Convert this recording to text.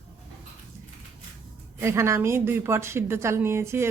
এখানে আমি 2 পট সিদ্ধ চাল নিয়েছি।